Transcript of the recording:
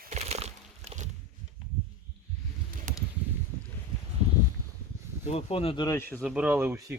Телефони, до речі, забирали у всіх.